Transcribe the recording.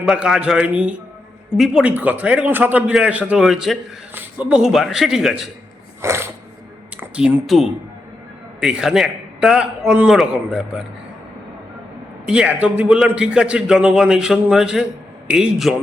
বা কাজ হয়নি, বিপরীত কথা, এরকম শতাব্দী রায়ের সাথে হয়েছে বহুবার, সে ঠিক আছে। কিন্তু এখানে একটা অন্যরকম ব্যাপার, এই যে এত অবধি বললাম ঠিক আছে, জনগণ এই সঙ্গে হয়েছে, এই।